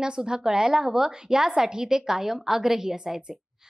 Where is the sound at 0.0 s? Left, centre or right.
Right.